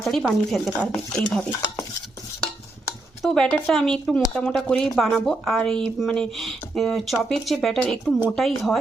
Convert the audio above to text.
তাড়াতাড়ি বানিয়ে ফেলতে পারবে এইভাবে। তো ব্যাটারটা আমি একটু মোটা মোটা করেই বানাবো। আর এই মানে চপের যে ব্যাটার একটু মোটাই হয়।